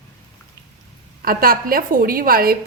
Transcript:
आता आपल्या फोडी वाळे.